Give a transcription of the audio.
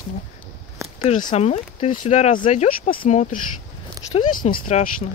Ты же со мной? Ты сюда раз зайдешь, посмотришь, что здесь не страшно.